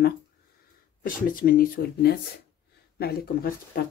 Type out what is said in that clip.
باش ما تمنيتو البنات، ما عليكم غير.